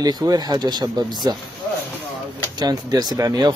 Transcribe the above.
Les cuirs حاجة شابه بزاف، كانت دير 700.